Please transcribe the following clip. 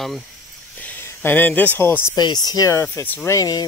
And in this whole space here, if it's rainy,